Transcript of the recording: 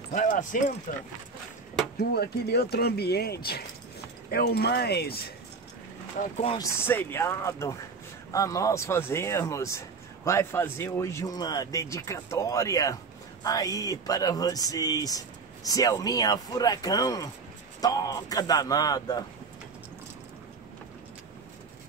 Vai lá, senta. Tu, aquele outro ambiente é o mais aconselhado a nós fazermos. Vai fazer hoje uma dedicatória aí para vocês. Selminha Furacão, toca danada.